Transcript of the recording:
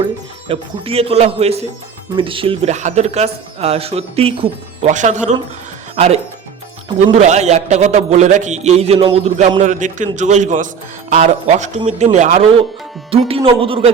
ফুটিয়ে তোলা হয়েছে। মৃৎশিল্পীর হাতের কাজ সত্যিই খুব অসাধারণ। আর বন্ধুরা, একটা কথা বলে রাখি, এই যে নবদুর্গা আপনারা দেখতেন যোগেশগঞ্জ, আর অষ্টমীর দিনে আরও দুটি নবদুর্গা।